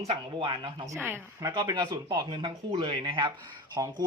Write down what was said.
สั่งมาเมื่อวานเนาะน้องผู้หญิง ใช่ค่ะ แล้วก็เป็นกระสุนปลอกเงินทั้งคู่เลยนะครับ ของคุณ